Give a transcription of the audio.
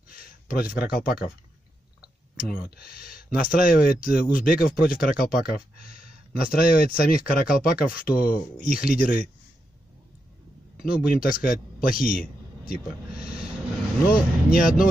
против каракалпаков. Вот. Настраивает узбеков против каракалпаков. Настраивает самих каракалпаков, что их лидеры, ну, будем так сказать, плохие, типа. Но ни одного